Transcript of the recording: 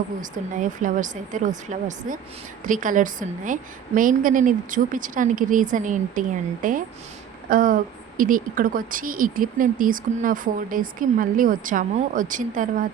పూస్తున్నాయి ఫ్లవర్స్ అయితే. Rose flowers 3 colours ఉన్నాయి. మెయిన్గా నేను ఇది చూపించడానికి రీజన్ ఏంటి అంటే, ఇది ఇక్కడికి వచ్చి ఈ క్లిప్ నేను తీసుకున్న 4 డేస్కి మళ్ళీ వచ్చాము. వచ్చిన తర్వాత.